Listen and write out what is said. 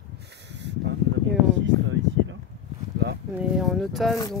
Hein, nous avons ici, là. On est en automne, donc.